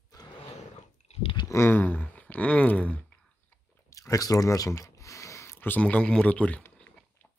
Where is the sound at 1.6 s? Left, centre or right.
Left.